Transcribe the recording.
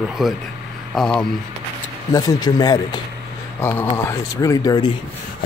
Hood. Nothing dramatic. It's really dirty.